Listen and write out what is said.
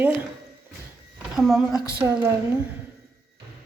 Hamamın aksesuarlarını.